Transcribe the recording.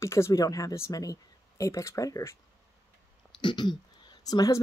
Because we don't have as many apex predators. So my husband